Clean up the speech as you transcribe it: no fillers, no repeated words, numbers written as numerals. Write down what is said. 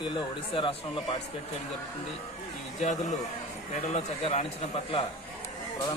ఒడిశా రాష్ట్రంలో పార్టిసిపేట్ చేయడం జరుగుతుంది. ఈ విద్యార్థులు క్రీడల్లో చక్కగా రాణించడం పట్ల ప్రధాన.